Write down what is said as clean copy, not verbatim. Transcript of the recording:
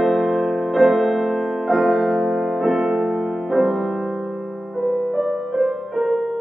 (no speech)